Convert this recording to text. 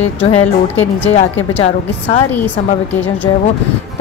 जो है लोड के नीचे आके बेचारों की सारी समर वेकेशन जो है वो।